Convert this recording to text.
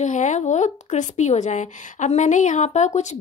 जो है वो क्रिस्पी हो जाएं। अब मैंने यहाँ पर कुछ